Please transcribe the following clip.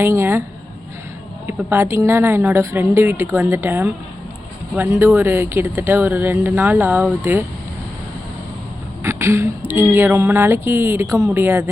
இப்போ பார்த்தீங்கன்னா நான் என்னோடய ஃப்ரெண்டு வீட்டுக்கு வந்துட்டேன். வந்து ஒரு கிட்டத்தட்ட ஒரு 2 நாள் ஆகுது. இங்கே ரொம்ப நாளைக்கு இருக்க முடியாது.